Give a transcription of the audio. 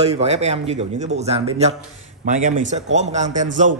Vào FM như kiểu những cái bộ dàn bên Nhật, mà anh em mình sẽ có một cái anten dâu.